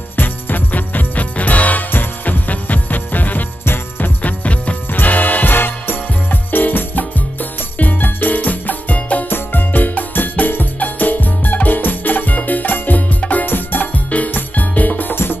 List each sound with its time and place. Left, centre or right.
0.1 s music: left
3.6 s music: left
4.2 s music: left